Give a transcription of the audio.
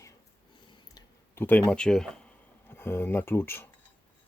Tutaj macie na klucz.